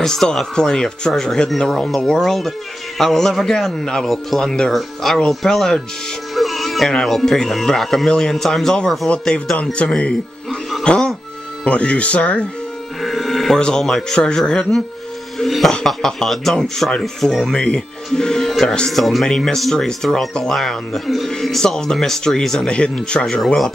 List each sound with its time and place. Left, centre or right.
0.0 s speech: centre
6.3 s music: centre
6.9 s speech: centre
10.8 s music: centre
11.6 s speech: centre
13.0 s music: centre
13.6 s speech: centre
15.3 s music: centre
15.7 s speech: centre